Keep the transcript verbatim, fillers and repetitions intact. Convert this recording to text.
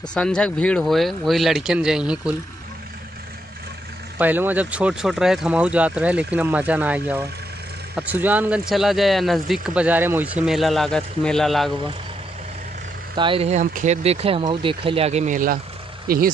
तो संझक भीड़ होए वही लड़कियन जइही कुल। पहले जब छोट छोट रहे तो हमहू जात रहे, लेकिन अब मज़ा ना आई आवत। अब सुजानगंज चला जाए या नज़दीक के बाजारे में वैसे मेला लागत मेला लागबा। तो आए रहे हम खेत देखे, हमहू देखे ले आगे मेला यही।